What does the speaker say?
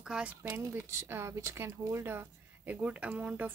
Cast pen which can hold a good amount of